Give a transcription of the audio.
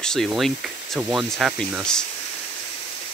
Actually link to one's happiness.